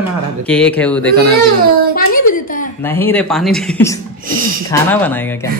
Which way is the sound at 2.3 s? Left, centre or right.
Left.